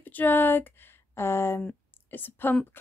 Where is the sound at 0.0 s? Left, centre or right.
Left.